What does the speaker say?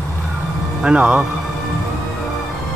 Ano?